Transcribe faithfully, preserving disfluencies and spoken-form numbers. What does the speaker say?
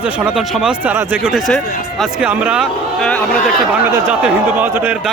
সনাতন সমাজ তারা জেগে উঠেছে। আজকে আমরা আমরা দেখতে বাংলাদেশ জাতীয় হিন্দু মহাজোটের।